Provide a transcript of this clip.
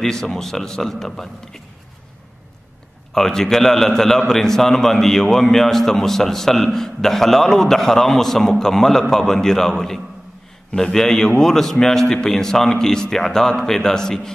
دې سره مسلسل تبندي. او چې کله الله تعالی پر انسان باندې یوه میاشت مسلسل د حلال او د حرامو سره مکمله پابندي راولي، نو بیا 11 میاشتې په انسان کې استعداد پیدا سي.